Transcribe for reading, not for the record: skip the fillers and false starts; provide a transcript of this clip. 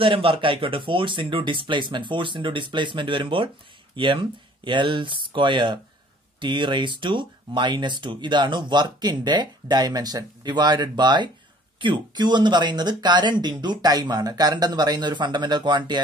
തരം വർക്ക് ആയിക്കോട്ടെ, force into displacement. Force into displacement വരുമ്പോൾ M L square T raise to -2. ഇതാണ് വർക്കിന്റെ dimension. Divided by Q. Q എന്ന് പറയുന്നത് current into time ആണ്. കറണ്ട് എന്ന് പറയുന്ന ഒരു ഫണ്ടമെന്റൽ ക്വാണ്ടിറ്റി.